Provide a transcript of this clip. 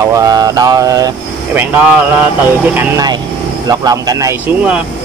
Đo các bạn đo từ cái cạnh này, lọt lòng cạnh này xuống.